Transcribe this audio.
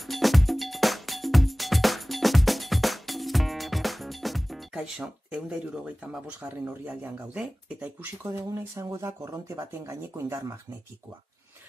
Kaixo, 175. Orrialdean gaude eta ikusiko duguna izango da korronte baten gaineko indar magnetikoa.